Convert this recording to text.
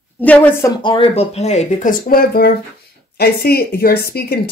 There was some horrible play because whoever I see you're speaking.